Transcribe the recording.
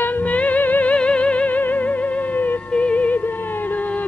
Fidèle.